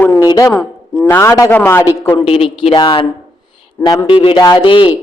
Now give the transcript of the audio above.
உன்னிடம் நாடகமாடிக்கொண்டிருக்கிறான். நம்பிவிடாதே.